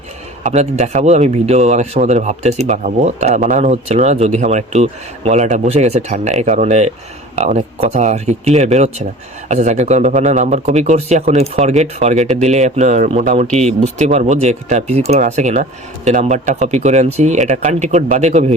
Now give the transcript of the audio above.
আপনাদের দেখাবো। আমি ভিডিও অনেক সময় ধরে ভাবতেছি বানাবো, তা বানানো হচ্ছিল না, যদি আমার একটু গলাটা বসে গেছে ঠান্ডা, এই কারণে অনেক কথা আর কি ক্লিয়ার বেরোচ্ছে না। আচ্ছা, যাকে কোনো ব্যাপার না, নাম্বার কপি করছি। এখন ওই ফরগেটে দিলে আপনার মোটামুটি বুঝতে পারবো যে একটা পিসি কলার আছে কিনা। যে নাম্বারটা কপি করে আনছি, এটা কান্ট্রি কোড বাদে কপি।